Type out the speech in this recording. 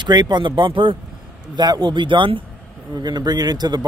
Scrape on the bumper, that will be done. We're going to bring it into the